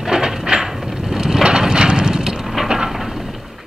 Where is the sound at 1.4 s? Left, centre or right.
Right.